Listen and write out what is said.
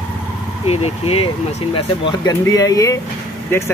ये देखिए मशीन वैसे बहुत गंदी है, ये देख सकते।